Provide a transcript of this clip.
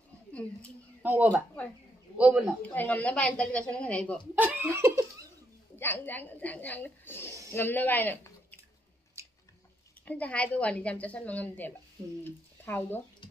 ꯅꯪ ꯑꯣꯛꯑꯕ? ꯍꯣꯏ꯫ ꯑꯣꯛꯑꯕ ꯅꯪ? ꯍꯣꯏ, ꯉꯝꯅꯕ ꯍꯥꯏꯅ ꯇꯞ ꯆꯥꯁꯟꯈ꯭ꯔꯦ ꯑꯩꯕꯣ꯫ ꯖꯥꯡ ꯖꯥꯡ ꯖꯥꯡ ꯖꯥꯡ ꯉꯝꯅꯕ ꯍꯥꯏꯅ꯫ ꯑꯝꯇ ꯍꯥꯏꯕ ꯋꯥꯅꯤ, ꯌꯥꯝ ꯆꯥꯁꯟꯕ ꯉꯝꯗꯦꯕ꯫ ꯊꯥꯎꯗꯣ꯫